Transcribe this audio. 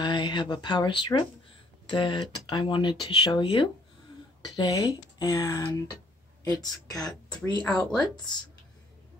I have a PowerStrip that I wanted to show you today, and it's got 3 outlets.